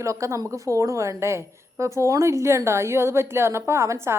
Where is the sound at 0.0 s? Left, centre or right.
Right.